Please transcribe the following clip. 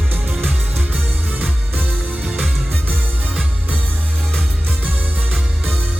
(no speech)